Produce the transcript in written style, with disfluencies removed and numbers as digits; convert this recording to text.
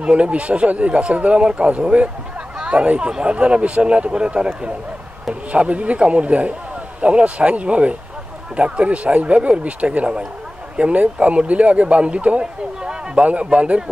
মনে বিশ্বাস হয় যে এই গাছের দ্বারা আমার কাজ হবে, তারাই কেনে। আর যারা বিশ্বাস না করে তারা কেনে না। সাপে যদি কামড় দেয় তা আমরা সায়েন্সভাবে, ডাক্তারি সায়েন্সভাবে ওর বিষটাকে নামাই। কেমনে কামড় দিলে আগে বান দিতে হয়, বাঁধের।